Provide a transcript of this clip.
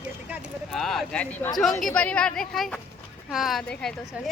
હા, ગાડીમાં. જોંગી પરિવાર દેખાય? હા, દેખાય તો છે.